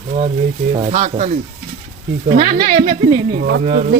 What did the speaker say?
থাক তাহলে। না না, এমনি নে।